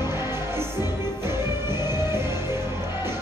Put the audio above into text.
You set me free.